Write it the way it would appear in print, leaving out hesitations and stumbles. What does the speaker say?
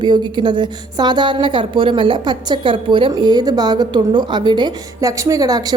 ഉപയോഗിക്കുന്നത്? സാധാരണ കർപ്പൂരമല്ല, പച്ചക്കർപ്പൂരം ഏത് ഭാഗത്തുണ്ടോ അവിടെ ലക്ഷ്മി കടാക്ഷം.